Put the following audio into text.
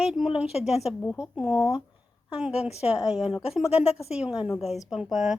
Mo lang siya dyan sa buhok mo hanggang siya ay ano. Kasi maganda kasi yung ano guys, pang pa.